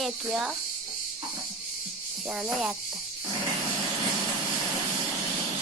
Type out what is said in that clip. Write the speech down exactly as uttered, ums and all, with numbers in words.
Yakıyor. Şu anda yaktı.